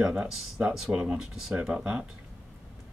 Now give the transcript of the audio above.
Yeah, that's what I wanted to say about that.